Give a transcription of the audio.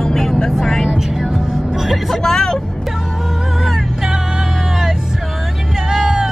Only the sign. What is hello? You're not strong enough.